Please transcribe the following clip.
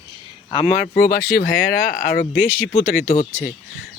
আমার প্রবাসী ভাইয়েরা আরও বেশি প্রতারিত হচ্ছে।